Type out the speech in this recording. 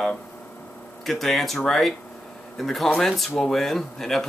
Get the answer right in the comments will win an